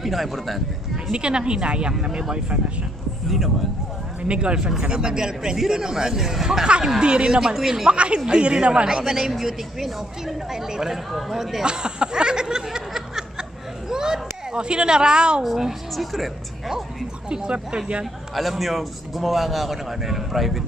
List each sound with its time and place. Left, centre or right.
0.0 s a man's voice: centre
1.1 s speech: right
3.3 s a man's voice: centre
4.2 s speech: right
7.9 s a man's voice: right; by 11.6 s centre
11.6 s a sound: right
15.4 s a man's voice: centre
17.3 s speech: right
18.3 s a man's voice: centre